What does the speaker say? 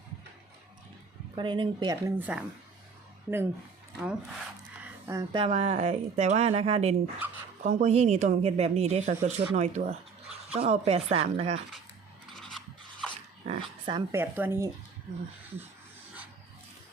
ก็ได้18 13 1เอา แต่ว่านะคะ เด่นของพวกเฮงนี่ต้องเฮ็ดแบบนี้เด้ค่ะเกิดชุดน้อยตัว ต้องเอา83นะคะ38ตัวนี้